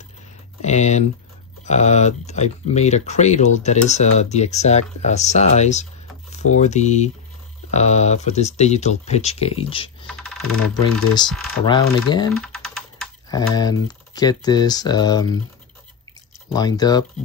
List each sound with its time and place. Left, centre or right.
0.6 s speech: centre
10.2 s typing: centre
10.7 s speech: centre
12.4 s speech: centre
16.5 s speech: centre